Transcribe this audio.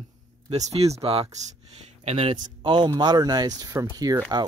This fuse box, and then it's all modernized from here out.